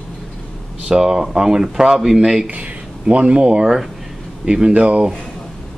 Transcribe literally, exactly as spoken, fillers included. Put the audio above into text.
So I'm gonna probably make one more, even though